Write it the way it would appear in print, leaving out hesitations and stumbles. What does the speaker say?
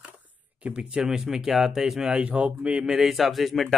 कि पिक्चर में इसमें क्या आता है। इसमें I hope मेरे हिसाब से इसमें।